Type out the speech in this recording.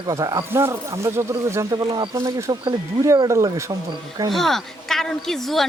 কথা আপনার, আমরা যতটুকু জানতে পারলাম আপনার নাকি সব খালি বুড়া বেটার লাগে সম্পর্ক, কেন? হ্যাঁ, কারণ কি জুয়ান।